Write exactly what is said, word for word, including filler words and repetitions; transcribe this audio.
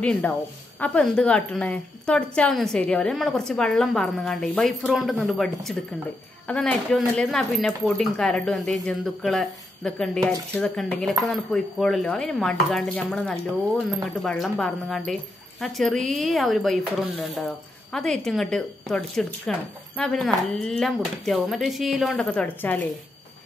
ഉണ്ടാവും. അപ്പോൾ എന്ത് കാട്ടണേ, തുടച്ചാലൊന്നും ശരിയാവില്ല. നമ്മൾ കുറച്ച് വെള്ളം പാർന്നുകാണ്ടേ വൈഫർ കൊണ്ട് നിന്ന് വടിച്ചെടുക്കുന്നുണ്ട്. അതാണ് ഏറ്റവും നല്ലത്. എന്നാൽ പിന്നെ പൊടിയും കരടും എന്തെങ്കിലും ജന്തുക്കളെ ഇതൊക്കെ ഉണ്ട്, അരിച്ചതൊക്കെ ഉണ്ടെങ്കിലൊക്കെ നമ്മൾ പോയിക്കോളല്ലോ. അതിന് മടികാണ്ട് നമ്മൾ നല്ലോണം ഇങ്ങോട്ട് വെള്ളം പാർന്നുകാണ്ട് ആ ചെറിയ ആ ഒരു വൈഫർ ഉണ്ടല്ലോ അത് ഏറ്റവും ഇങ്ങോട്ട് തുടച്ചെടുക്കുകയാണ്. എന്നാൽ പിന്നെ നല്ല വൃത്തിയാവും. മറ്റേ ശീലം കൊണ്ടൊക്കെ തുടച്ചാലേ.